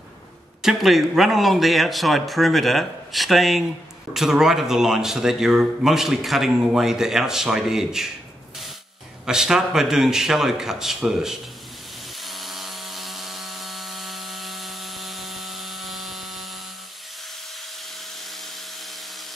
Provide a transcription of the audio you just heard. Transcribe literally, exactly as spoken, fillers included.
Simply run along the outside perimeter, staying to the right of the line so that you're mostly cutting away the outside edge. I start by doing shallow cuts first.